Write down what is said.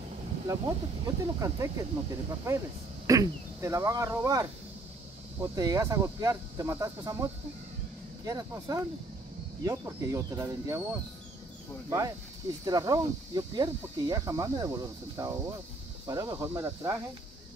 La moto, yo te lo canté que no tiene papeles. Te la van a robar. O te llegas a golpear, te matas con esa moto. ¿Quién es responsable? Yo, porque yo te la vendí a vos. Vaya, y si te la roban, yo pierdo porque ya jamás me devolvió un centavo a vos. Para mejor me la traje.